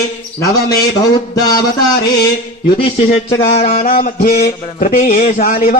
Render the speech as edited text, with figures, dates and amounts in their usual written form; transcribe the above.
నవమే బౌద్ధావతారే యుధిష్ఠిషకారాణాం మధ్యే తృతీయే.